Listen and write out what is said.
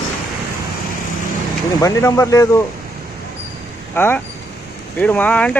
దీని బండి నంబర్ లేదు. వీడు మా అంటే.